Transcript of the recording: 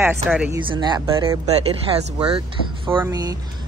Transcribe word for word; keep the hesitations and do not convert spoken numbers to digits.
I started using that butter, but it has worked for me.